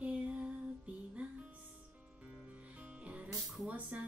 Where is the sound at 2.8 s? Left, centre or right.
Centre.